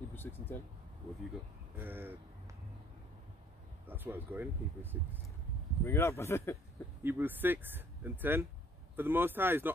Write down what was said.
Hebrews 6 and 10. What have you got? That's where I was going. Hebrews 6. Bring it up, brother. Hebrews 6 and 10. For the Most High is not